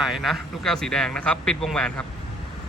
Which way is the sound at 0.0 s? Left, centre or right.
Centre.